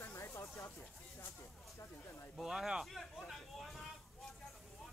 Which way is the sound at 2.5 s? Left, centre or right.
Centre.